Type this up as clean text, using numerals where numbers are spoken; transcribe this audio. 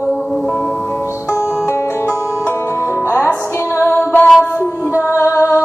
Asking about freedom.